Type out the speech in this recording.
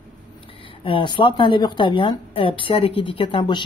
سڵاوتان لێبێ قوتابیان، پرسیارێکی دیکەتان بۆ.